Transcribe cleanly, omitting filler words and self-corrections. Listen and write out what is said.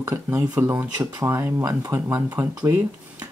Look at Nova Launcher Prime 1.1.3.